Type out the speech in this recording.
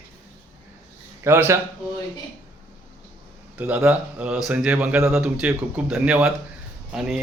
काय वर्षा? होय. तर दादा, संजय बंगा दादा, तुमचे खूप खूप धन्यवाद आणि.